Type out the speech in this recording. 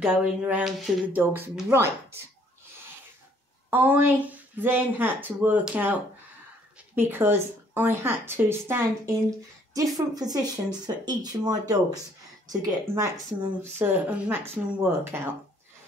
Going round to the dog's right. I then had to work out, because I had to stand in different positions for each of my dogs to get maximum workout.